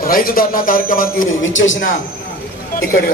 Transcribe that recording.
రైతు ధర్నా కార్యక్రమానికి విచ్చేసిన ఇక్కడ.